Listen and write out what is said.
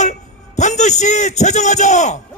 반드시 제정하자.